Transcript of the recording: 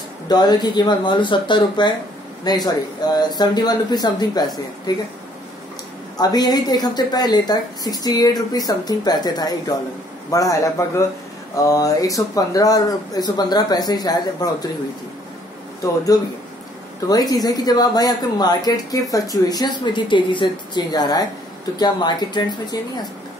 Dollar की कीमत मान लो 70 रुपए, नहीं sorry 71 rupees something पैसे है, ठीक है। अभी यही तो एक हफ्ते पहले तक 68 रुपीज समथिंग पैसे था एक डॉलर, बढ़ा है लगभग 115 पैसे शायद बढ़ोतरी हुई थी। तो जो भी है, तो वही चीज है कि जब आप भाई आपके मार्केट के फ्लक्चुएशंस में इतनी तेजी से चेंज आ रहा है तो क्या मार्केट ट्रेंड्स में चेंज नहीं आ सकता?